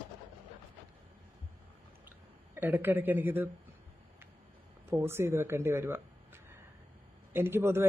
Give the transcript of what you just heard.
ഇടയ്ക്കിടയ്ക്ക് എനിക്കിത് പോസ് ചെയ്ത് വെക്കേണ്ടി വരുക. എനിക്ക് പൊതുവെ.